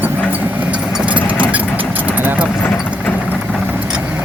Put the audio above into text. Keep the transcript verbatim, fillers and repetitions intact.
ไปแล้วครับ